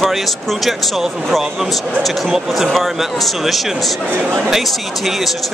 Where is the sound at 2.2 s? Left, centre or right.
Centre.